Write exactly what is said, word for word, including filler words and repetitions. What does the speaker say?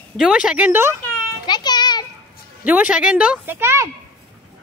जो सेकंड दो। सेकंड। जो सेकंड दो। सेकंड।